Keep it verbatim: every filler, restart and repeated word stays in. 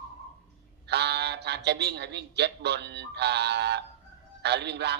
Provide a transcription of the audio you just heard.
ถ้าถ้าจะวิ่งให้วิ่งเจ็ดบน ถ้าถ้าวิ่งล่าง